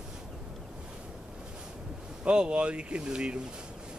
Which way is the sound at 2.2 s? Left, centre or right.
Right.